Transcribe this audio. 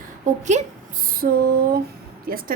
Okay, so yes.